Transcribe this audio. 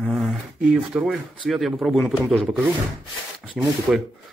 И второй цвет я попробую, но потом тоже покажу. Сниму какой.